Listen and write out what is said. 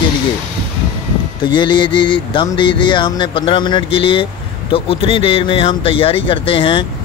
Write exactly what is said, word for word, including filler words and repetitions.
के लिए। तो ये लिए जी दम दे दिया हमने पंद्रह मिनट के लिए। तो उतनी देर में हम तैयारी करते हैं।